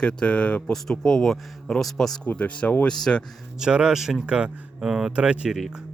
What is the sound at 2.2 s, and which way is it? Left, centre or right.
Speech, left.